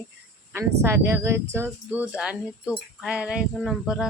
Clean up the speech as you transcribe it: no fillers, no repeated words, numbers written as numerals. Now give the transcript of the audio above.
आणि साध्या गाईचं दूध आणि तूप खायला एक नंबर.